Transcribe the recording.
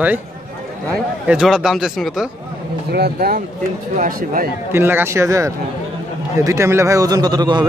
ভাই এই জোড়ার দাম চাইছেন কত? জোড়ার দাম 380 ভাই। 3,80,000। এই দুইটা মিলে ভাই ওজন কতটুকু হবে?